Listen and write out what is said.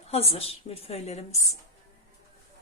Hazır milföylerimiz.